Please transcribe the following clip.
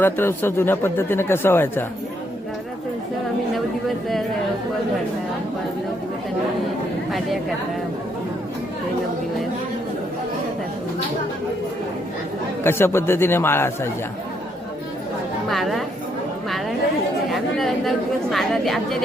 नवरात्र उत्सव जुन्या पद्धतीने कसा व्हायचा? नवरात्र उत्सव आम्ही 9 दिवस उपवास धरता. उपवास 9 दिवस आम्ही पाड्या करता ते 9 दिवस असंच असतो. कशा पद्धतीने माळा असायच्या? माळा नाही, आम्ही 9 दिवस माळा आमच्या.